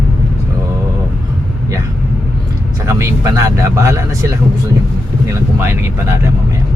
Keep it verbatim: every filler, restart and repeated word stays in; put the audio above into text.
So, yeah. Saka may empanada. Bahala na sila kung gusto nyo nilang kumain ng empanada mamaya.